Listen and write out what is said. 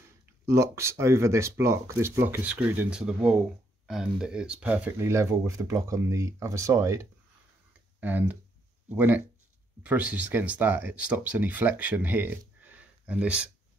Locks over this block. This block is screwed into the wall and it's perfectly level with the block on the other side. And when it presses against that, it stops any flexion here. And this